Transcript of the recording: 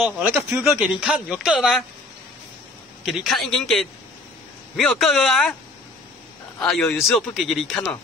我那个 filter 给你看，有个吗？给你看一点点，没有个的啊。啊，有时候不给你看哦。